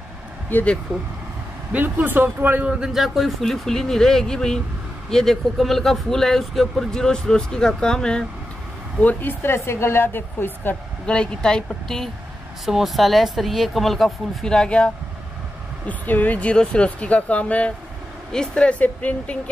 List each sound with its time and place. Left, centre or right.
0.5 s a woman's voice: left
1.7 s speech: right
2.7 s a man's voice: centre
3.0 s speech: centre
9.0 s a woman's voice: left
11.1 s speech: centre
12.6 s speech: centre
14.4 s speech: centre
15.9 s speech: left